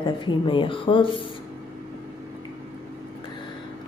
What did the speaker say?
فيما يخص.